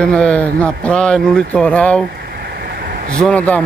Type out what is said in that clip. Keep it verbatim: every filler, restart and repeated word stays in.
Na praia, no litoral, zona da